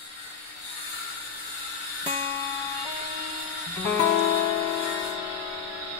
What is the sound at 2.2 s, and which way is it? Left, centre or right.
Music, left.